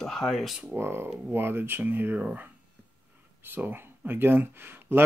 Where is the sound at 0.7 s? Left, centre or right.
Right.